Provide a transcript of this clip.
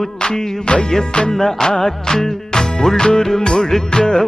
பூச்சி வயசென்ன ஆச்சு, உள்ளூர் முழுக்க.